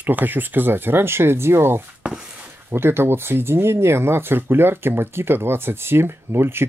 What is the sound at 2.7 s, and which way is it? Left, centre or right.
Speech, right.